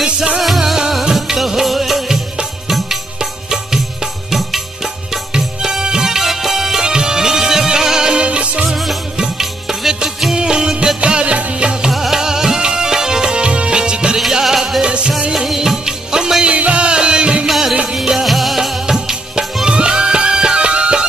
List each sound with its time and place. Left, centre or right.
1.1 s music: centre
3.2 s music: centre
4.3 s music: centre
5.3 s music: centre
8.2 s music: right
8.6 s music: centre; by 11.9 s right
11.9 s music: centre
14.4 s music: centre
14.8 s music: right
15.3 s music: centre
16.4 s music: right
17.5 s music: centre; by 21.1 s right